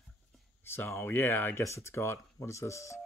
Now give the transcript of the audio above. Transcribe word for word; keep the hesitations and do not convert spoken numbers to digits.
So yeah, I guess it's got, what is this?